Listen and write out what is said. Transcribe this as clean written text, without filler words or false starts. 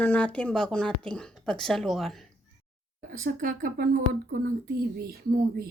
Na natin bago nating pagsaluan. Sa kakapanood ko ng TV, movie.